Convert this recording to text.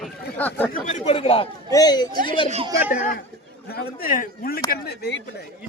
இந்த மாதிரி போடுங்கடா. ஏய், இங்க பாரு, நிப்பாட்டு. நான் வந்து உள்ளுக்கு இருந்து வெயிட் பண்ணேன்.